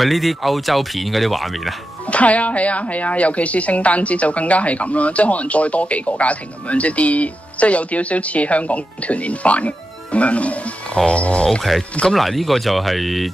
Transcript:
咪呢啲歐洲片嗰啲畫面啊？係啊係啊係啊，尤其是聖誕節就更加係咁啦，即係可能再多幾個家庭咁樣，即係有少少似香港團年飯咁樣咯。哦，OK，咁嗱呢個就係。